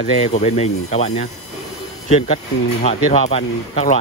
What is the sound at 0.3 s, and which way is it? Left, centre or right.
Speech, left.